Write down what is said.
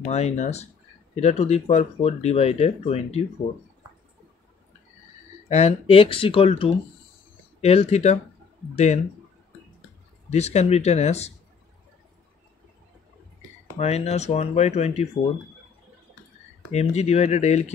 Minus theta to the power 4 divided 24, and x equal to L theta, then this can be written as minus 1 by 24 mg divided L.